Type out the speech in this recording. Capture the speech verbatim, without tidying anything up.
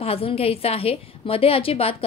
भाजून घ्यायचं आहे. मध्ये अजिबात.